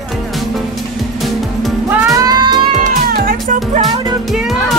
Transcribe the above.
Wow! I'm so proud of you!